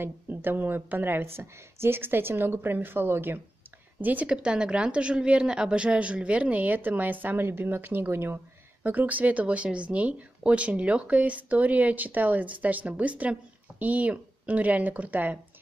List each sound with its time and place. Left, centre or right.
0.0 s a woman's voice: right
1.2 s a woman's voice: right
4.3 s a woman's voice: centre; by 8.4 s right
8.8 s speech: right